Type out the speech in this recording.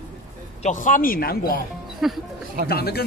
叫哈密南瓜，长得跟。